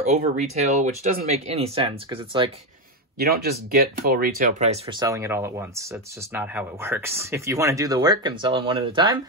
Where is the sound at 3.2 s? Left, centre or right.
Right.